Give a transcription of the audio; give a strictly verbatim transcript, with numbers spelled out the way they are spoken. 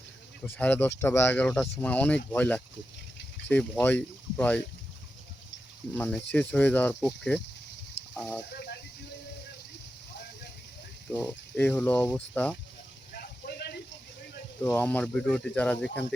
তো সাড়ে দশটা বা এগারোটার সময় অনেক ভয় লাগতো, সেই ভয় প্রায় মানে শেষ হয়ে যাওয়ার পক্ষে। আর তো এই হলো অবস্থা। তো আমার ভিডিওটি যারা যেখান থেকে।